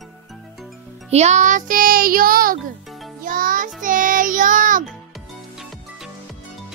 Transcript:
य से योग। य से योग।